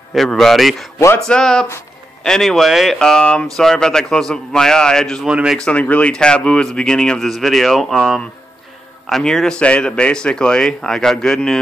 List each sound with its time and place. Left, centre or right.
0.3 s speech: centre
3.0 s speech: centre
7.2 s speech: centre
9.2 s speech: centre